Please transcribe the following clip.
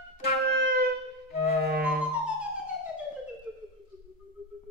(no speech)